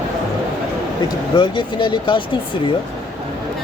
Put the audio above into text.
Peki bölge finali kaç gün sürüyor?